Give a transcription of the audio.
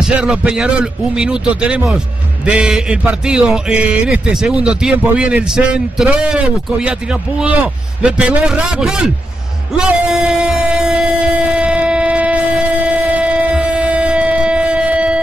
Hacerlo Peñarol, un minuto tenemos del partido en este segundo tiempo. Viene el centro, buscó Viatri, no pudo, le pegó Racol. ¡Gol!